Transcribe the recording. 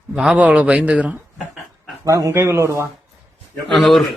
பாபா அவ்வளோ பயந்துக்கிறான். வா, உன் கை உள்ள விடுவான். அந்த ஒரு.